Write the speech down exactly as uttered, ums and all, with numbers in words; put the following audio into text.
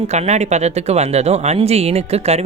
கண்ணாடி பதத்துக்கு வந்ததும் அஞ்சு இனுக்கு கருவேப்பிலை.